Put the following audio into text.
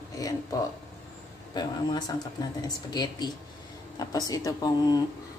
Ayan po. Ang mga sangkap natin, spaghetti. Tapos ito pong